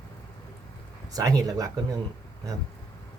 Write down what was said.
สาเหตุหลักๆก็เนื่องนะครับ